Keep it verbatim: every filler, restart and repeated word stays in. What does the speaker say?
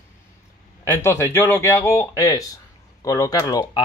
Entonces yo lo que hago es colocarlo.